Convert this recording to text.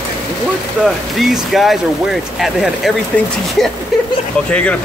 What the? These guys are where it's at. They have everything together. Okay, you're going to